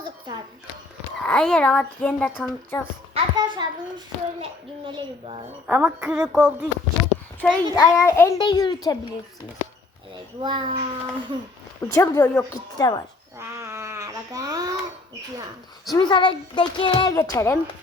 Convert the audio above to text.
Zaten. Hayır ama yine de tanıtacağız. Arkadaşlar, bunu şöyle düğmeleri var. Ama kırık olduğu için şöyle ayağı elde yürütebilirsiniz. Evet. Wow. Uçabiliyor, yok gitti de var. Wow. Bakın uçuyor. Şimdi sıradakine geçelim.